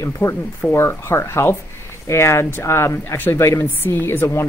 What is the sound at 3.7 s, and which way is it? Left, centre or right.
Speech, left.